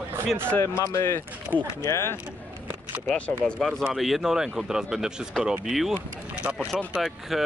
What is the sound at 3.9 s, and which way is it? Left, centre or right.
Speech, centre.